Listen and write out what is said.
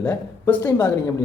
First time பார்க்குறீங்க.